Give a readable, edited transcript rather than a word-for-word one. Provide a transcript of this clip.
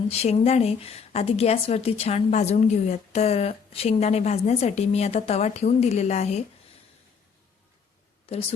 शेंगदाणे आधी गॅसवरती छान भाजून घेऊयात. तर शेंगदाणे भाजण्यासाठी मी आता तवा ठेवून दिलेला आहे. तर.